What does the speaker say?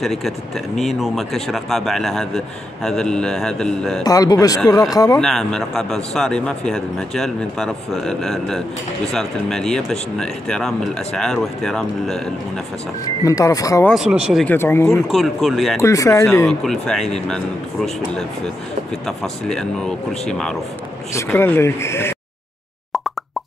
شركات التأمين وما كاش رقابة على هذا. طالبوا باش تكون رقابة؟ نعم، رقابة صارمة في هذا المجال من طرف وزارة المالية باش احترام الأسعار واحترام المنافسة. من طرف خواص ولا شركات عمومية؟ كل يعني كل الفاعلين. كل الفاعلين، ما ندخلوش في التفاصيل لأنه كل شيء معروف. شكرا لك.